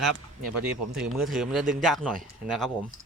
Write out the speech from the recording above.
ครับเนี่ยพอดีผมถือมือถือมันจะดึงยากหน่อยนะครับผม